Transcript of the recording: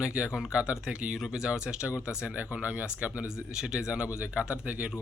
অনেকে এখন কাতার থেকে ইউরোপে যাওয়ার চেষ্টা করতেছেন। এখন আমি আজকে আপনাদের সেটাই জানাবো যে কাতার থেকে।